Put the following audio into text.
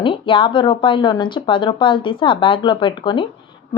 50 రూపాయల్లో నుంచి 10 రూపాయలు తీసి ఆ బ్యాగ్లో పెట్టుకొని.